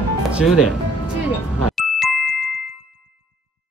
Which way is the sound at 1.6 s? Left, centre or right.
Centre.